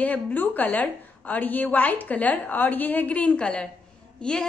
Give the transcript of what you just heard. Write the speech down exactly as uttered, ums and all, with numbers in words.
ये है blue colour और ये वाइट कलर और ये है ग्रीन कलर। ये है।